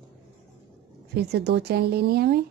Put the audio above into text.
फिर से 2 चैन लेनी है हमें।